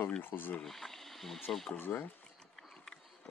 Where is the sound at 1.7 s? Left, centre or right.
Left.